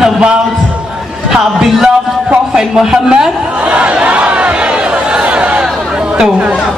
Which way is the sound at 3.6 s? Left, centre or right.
Right.